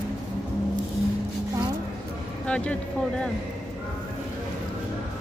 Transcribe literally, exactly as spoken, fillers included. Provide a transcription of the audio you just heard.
Oh, just fall down.